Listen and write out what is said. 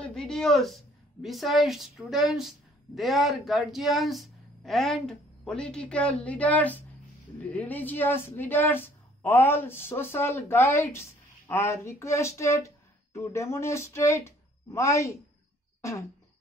Videos. Besides students, their guardians and political leaders, religious leaders, all social guides are requested to demonstrate my